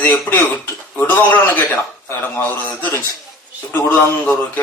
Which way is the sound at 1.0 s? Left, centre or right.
Left.